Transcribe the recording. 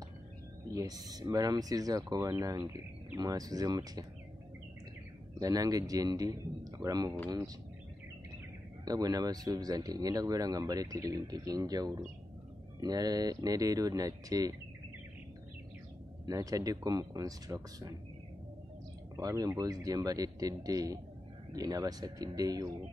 Yes, mbalamusizzaako bannange, mwasuze mutya? Nga nange gyendi obulamu bulungi. Nga bwe nabasuubiza nti ngenda kubeera nga mbaleetera ebintu eby'enjawulo, ne leero nate nakyaddeko mu construction. Waliwo emboozi gye mbaleetedde gye nabasakiddeyo.